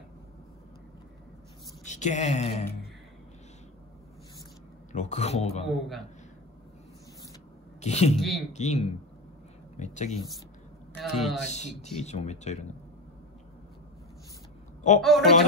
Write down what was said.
引けん。六号が。銀。銀。めっちゃ銀。ティーチもめっちゃいるね。お、これ。